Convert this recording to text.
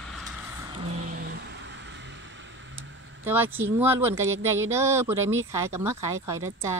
นี่ แต่ว่าขี้งัวล้วนก็อยากได้อยู่เด้อ ผู้ใดมีขายก็มาขายข่อยเด้อจ้า